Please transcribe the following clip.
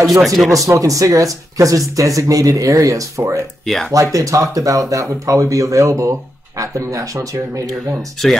You don't see people smoking cigarettes because there's designated areas for it. Yeah. Like they talked about, that would probably be available at the national tier major events. So yeah,